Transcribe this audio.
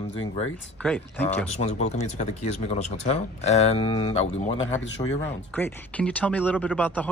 I'm doing great. Great, thank you. I just want to welcome you to Katikies Mykonos Hotel, and I will be more than happy to show you around. Great. Can you tell me a little bit about the